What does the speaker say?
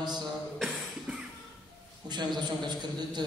Musiałem zaciągać kredyty.